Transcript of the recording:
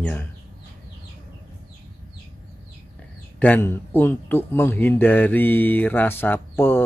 Dan untuk menghindari rasa